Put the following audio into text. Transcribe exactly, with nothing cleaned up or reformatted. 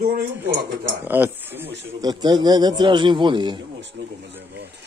Ono i upola kod taj. A, ne, ne, ne tražim bolje. Nemoj se nogoma zajebavati.